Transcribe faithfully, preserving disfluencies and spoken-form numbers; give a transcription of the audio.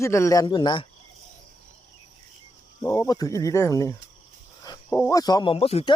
ที่แลนๆอยู่นะ โอ้บ่ถืออีหลีได้แบบนี้ โอ้ยสองหม่อมบ่ถือจัก